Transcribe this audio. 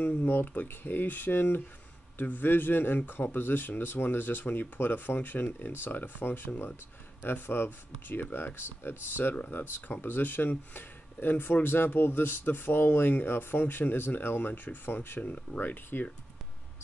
Multiplication, division, and composition. This one is just when you put a function inside a function. Let's f of g of x, etc. That's composition. And for example, the following function is an elementary function right here.